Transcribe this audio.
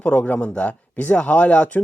Programında bize hala tüm